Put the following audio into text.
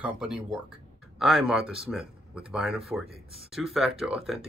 Company work. I'm Arthur Smith with Viner Forgates. Two-factor authentication.